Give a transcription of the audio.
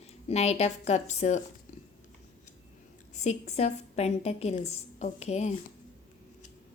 Knight of Cups, Six of Pentacles. Okay.